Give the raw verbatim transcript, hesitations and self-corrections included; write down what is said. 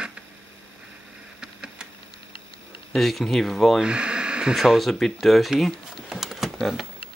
As you can hear, the volume control's a bit dirty.